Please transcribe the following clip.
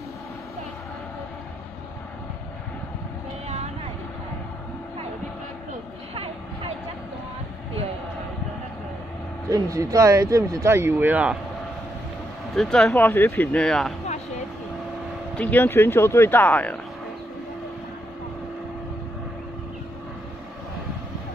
这毋是载油的啦，这载化学品的啦。化学品。这间全球最大的。